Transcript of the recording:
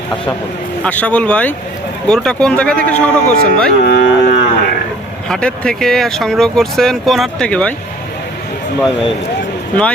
আশরাফুল। আশরাফুল ভাই, গরুটা কোন জায়গা থেকে সংগ্রহ করছেন ভাই? হাটের থেকে সংগ্রহ করছেন। কোন হাট থেকে ভাই? 9 মাইল। 9।